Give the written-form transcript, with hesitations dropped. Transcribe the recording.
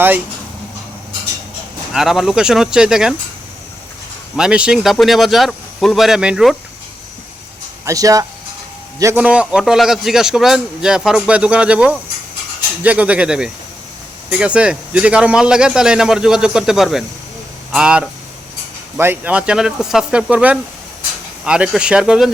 ভাই। আর আমার লোকেশন হচ্ছে এই দেখেন, ময়মনসিংহ দাপুনিয়া বাজার, ফুলবাড়িয়া মেইন রোড। আইসা যে কোনো অটোওয়ালার কাছে জিজ্ঞাসা করবেন যে ফারুক ভাই দোকানে যাবো, যে কেউ দেখে দেবে, ঠিক আছে। যদি কারো মাল লাগে তাহলে এই নাম্বার যোগাযোগ করতে পারবেন। আর ভাই আমার চ্যানেল একটু সাবস্ক্রাইব করবেন আর একটু শেয়ার করবেন।